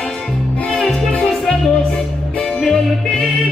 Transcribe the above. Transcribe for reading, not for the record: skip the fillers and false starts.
Unos cuantos tragos me olvido.